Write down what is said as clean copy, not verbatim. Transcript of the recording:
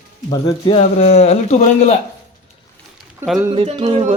ಬರ್ತೈತಿ, ಆದ್ರೆ ಅಲ್ಲಿಟ್ಟು ಬರಂಗಿಲ್ಲ, ಅಲ್ಲಿಟ್ಟು.